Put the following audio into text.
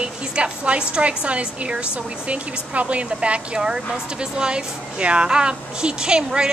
He's got fly strikes on his ears, so we think he was probably in the backyard most of his life. Yeah. He came right